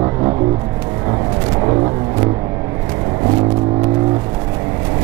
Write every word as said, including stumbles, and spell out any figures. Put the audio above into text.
(no speech)